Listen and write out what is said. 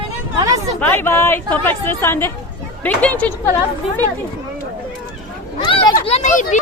Bana sık. Bay bay. Toprak, sıra sende. Bekleyin çocuklar az. Bir bekleyin. Beklemeyi.